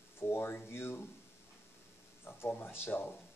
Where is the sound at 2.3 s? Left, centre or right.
Left.